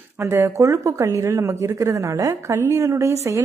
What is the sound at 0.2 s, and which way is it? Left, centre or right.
Speech, right.